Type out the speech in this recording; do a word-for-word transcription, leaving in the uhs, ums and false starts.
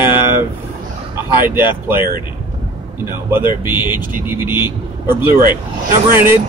Have a high def player in it, you know, whether it be H D D V D or Blu-ray. Now, granted,